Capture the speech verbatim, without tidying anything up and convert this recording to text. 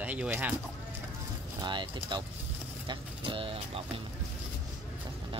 Thấy vui ha. Rồi tiếp tục cắt uh, bọc em. Cắt.